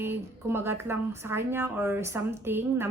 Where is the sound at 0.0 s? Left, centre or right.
Centre.